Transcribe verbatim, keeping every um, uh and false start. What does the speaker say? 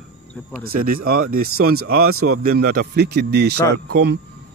So this, uh, the sons also of them that afflicted thee shall come.